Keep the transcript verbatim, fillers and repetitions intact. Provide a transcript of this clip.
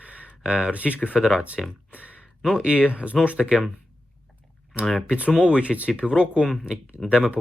Російської Федерації. Ну і знову ж таки, підсумовуючи ці півроку, де ми